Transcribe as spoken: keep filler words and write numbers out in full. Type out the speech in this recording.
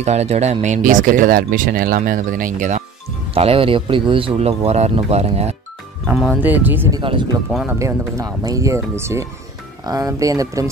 காலேஜோட main fees கட்டுறது, admission எல்லாமே வந்து பார்த்திங்கன்னா இங்கே தான். தலைவர் எப்படி குதிச்சு உள்ளே போகிறாருன்னு பாருங்கள். நம்ம வந்து ஜிசிடி காலேஜுக்குள்ளே போனோம்னு அப்படியே வந்து பார்த்திங்கன்னா அமைதியாக இருந்துச்சு. அப்படியே அந்த பிரின்ஸ்.